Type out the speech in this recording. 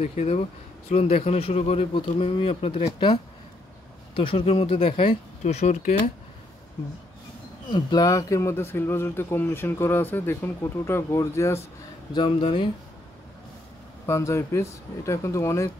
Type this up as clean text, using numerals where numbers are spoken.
দেখিয়ে দেবো। চলুন দেখানো শুরু করি। প্রথমে আমি আপনাদের একটা তোষরকের মধ্যে দেখাই। তোষরকে ব্ল্যাকের মধ্যে সিলভার জরিতে কম্বিনেশন করা আছে। দেখুন কতটা গর্জিয়াস জামদানি পাঞ্জাবি পিস। এটা কিন্তু অনেক।